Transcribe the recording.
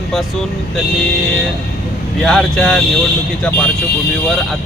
पासून त्यांनी बिहारच्या निवडणुकीच्या पार्श्वभूमीवर.